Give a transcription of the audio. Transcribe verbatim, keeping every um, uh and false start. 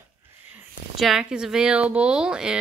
Jack is available. And